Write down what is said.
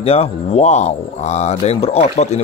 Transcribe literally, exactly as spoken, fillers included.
Wow, ada yang berotot ini.